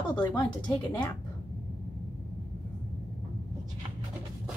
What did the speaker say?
Probably want to take a nap.